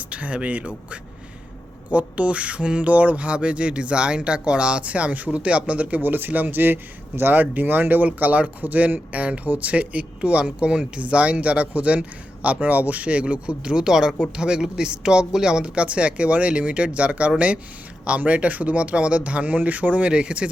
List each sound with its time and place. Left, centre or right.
0.1 s speech: right
1.9 s speech: right